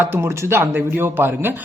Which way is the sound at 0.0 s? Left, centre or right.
Right.